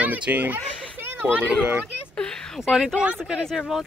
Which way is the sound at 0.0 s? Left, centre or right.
Right.